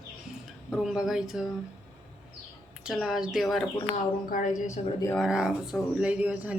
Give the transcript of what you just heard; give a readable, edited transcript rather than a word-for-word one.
Room बघायचं. चला, आज देवारा पूर्ण आवरून काढायचं आहे सगळं. देवारा असं लई दिवस झाले.